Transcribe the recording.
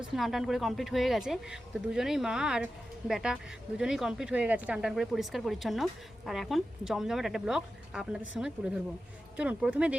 স্নান টান করে কমপ্লিট হয়ে গেছে। তো দুজনেই মা আর বেটা দুজনেই কমপ্লিট হয়ে গেছে, চান টান করে পরিষ্কার পরিচ্ছন্ন। আর এখন জমজমাট একটা ব্লগ আপনাদের সঙ্গে তুলে ধরবো। চলুন প্রথমে।